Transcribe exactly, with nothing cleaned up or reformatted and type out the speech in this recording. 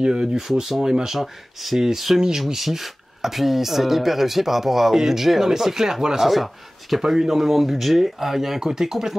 Euh, du faux sang et machin, c'est semi-jouissif. Ah puis c'est Euh, hyper réussi par rapport à, au budget. Et- Non mais c'est clair, voilà, c'est Ah oui. ça. C'est qu'il n'y a pas eu énormément de budget. Ah, il y a un côté complètement